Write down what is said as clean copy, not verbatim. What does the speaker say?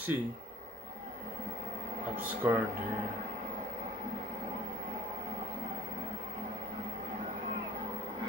See, I've scored here.